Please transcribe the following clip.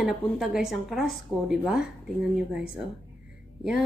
Napunta guys ang crush ko, di ba? Tingnan nyo guys, oh. Yan.